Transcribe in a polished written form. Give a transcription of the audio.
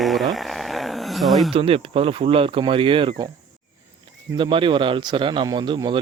ஓவராக வயிற்று வந்து எப்போ பார்த்தாலும் ஃபுல்லாக இருக்க மாதிரியே இருக்கும். இந்த மாதிரி வர அல்சரை நம்ம வந்து முதல்ல.